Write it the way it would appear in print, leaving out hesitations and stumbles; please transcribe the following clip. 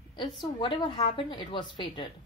So whatever happened, it was fated.